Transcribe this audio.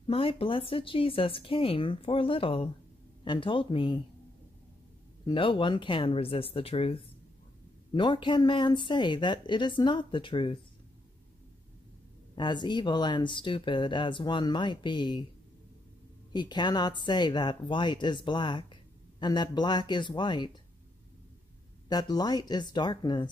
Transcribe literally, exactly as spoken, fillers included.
My blessed Jesus came for little and told me. No one can resist the truth, nor can man say that it is not the truth. As evil and stupid as one might be, he cannot say that white is black, and that black is white, that light is darkness.